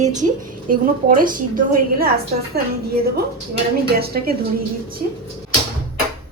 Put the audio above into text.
দিয়েছি, এগুলো পরে সিদ্ধ হয়ে গেলে আস্তে আস্তে আমি দিয়ে দেবো। এবার আমি গ্যাসটাকে ধরিয়ে দিচ্ছি।